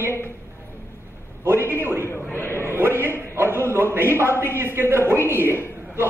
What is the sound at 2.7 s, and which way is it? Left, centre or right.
A man's voice, right.